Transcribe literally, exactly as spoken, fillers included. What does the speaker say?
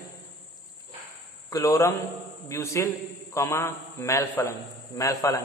Chlorambucil comma melphalan melphalan.